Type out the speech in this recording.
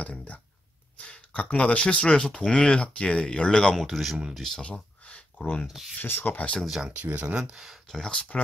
됩니다. 가끔가다 실수로 해서 동일 학기에 14과목 들으신 분들도 있어서 그런 실수가 발생되지 않기 위해서는 저희 학습.